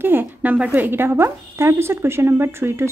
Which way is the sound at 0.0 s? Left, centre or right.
Right.